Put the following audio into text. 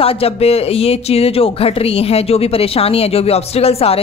जब ये चीज़ें जो घट रही हैं, जो भी परेशानी है, जो भी ऑब्स्टिकल्स आ रहे हैं।